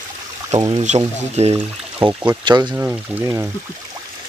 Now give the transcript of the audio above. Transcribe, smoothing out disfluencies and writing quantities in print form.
Tổng rong xí chị hồ qua chơi sao thì đây là.